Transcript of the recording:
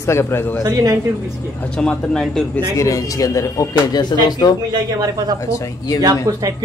इसका क्या प्राइस होगा? सर ये 90 रुपीज़ की है। अच्छा, मात्र 90 रुपीज़ की रेंज के अंदर है। ओके, जैसे दोस्तों मिल जाएगी हमारे पास आपको। अच्छा, ये भी आपको इस टाइप की।